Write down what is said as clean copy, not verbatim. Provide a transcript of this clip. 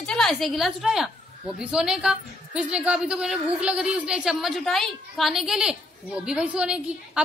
चला, ऐसे गिलास उठाया, वो भी सोने का। फिर उसने कहा अभी तो मेरे भूख लग रही है, उसने एक चम्मच उठाई खाने के लिए, वो भी भाई सोने की। अब।